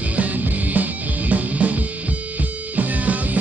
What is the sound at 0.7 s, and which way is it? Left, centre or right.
Music, right.